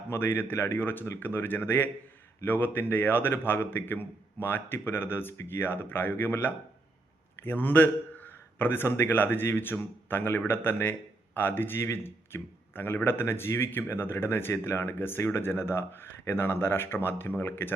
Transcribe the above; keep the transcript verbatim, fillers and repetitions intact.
ആത്മധൈര്യത്തിൽ അടിയുറച്ചു നിൽക്കുന്ന ഒരു ജനതയെ ലോകത്തിന്റെ യാതൊരു ഭാഗത്തേക്കും മാറ്റി പുനരധിവസിപ്പിക്കുക അത് പ്രായോഗികമല്ല. എന്ത് പ്രതിസന്ധികൾ അതിജീവിച്ചും തങ്ങൾ ഇവിടെ തന്നെ അതിജീവിക്കും, തങ്ങൾ ഇവിടെ തന്നെ ജീവിക്കും എന്ന ദൃഢനിശ്ചയത്തിലാണ് ഗസയുടെ ജനത എന്നാണ് അന്താരാഷ്ട്ര മാധ്യമങ്ങളൊക്കെ.